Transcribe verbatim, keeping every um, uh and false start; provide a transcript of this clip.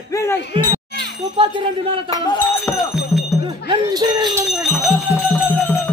வீணை, முப்பத்தி ரெண்டு மேல தாளம்.